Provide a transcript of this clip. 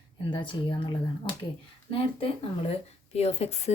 എന്താ ചെയ്യുക എന്നുള്ളതാണ്. ഓക്കെ, നേരത്തെ നമ്മൾ P of X.